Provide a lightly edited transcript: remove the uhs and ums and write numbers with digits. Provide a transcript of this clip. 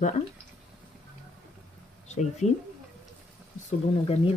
بقى شايفين بصوا لونه جميل.